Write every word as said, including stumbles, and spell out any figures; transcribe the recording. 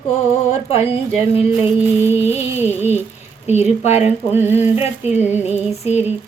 Core பஞ்சமில்லை. திருப்பரங்குன்றத்தில் நீ சிரி.